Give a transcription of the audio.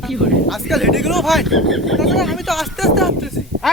আজকাল হেঁটে গেলেও ফাইন। তাছাড়া আমি তো আস্তে আস্তে হাঁটতেছি।